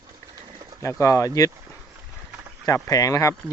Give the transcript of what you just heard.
แล้วก็ยึด จับแผงนะครับ